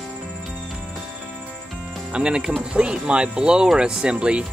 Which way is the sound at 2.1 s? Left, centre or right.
Centre.